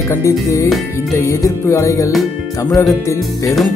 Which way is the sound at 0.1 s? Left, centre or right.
Left.